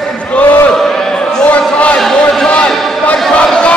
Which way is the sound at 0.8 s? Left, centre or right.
Centre.